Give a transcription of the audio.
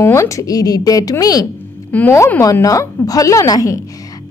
Don't irritate me. ମୋ ମନ ଭଲ ନାହିଁ।